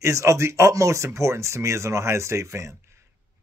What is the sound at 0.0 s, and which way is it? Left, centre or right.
Speech, right.